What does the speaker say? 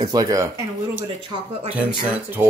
It's like a and a little bit of chocolate, like 10-cent toll.